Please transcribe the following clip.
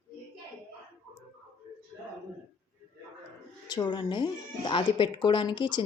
చూడండి, అది పెట్టుకోవడానికి చిన్న.